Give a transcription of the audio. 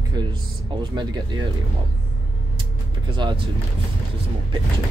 Because I was meant to get the earlier one because I had to do some more pictures.